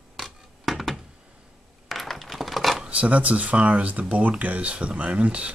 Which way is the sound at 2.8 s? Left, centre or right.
Right.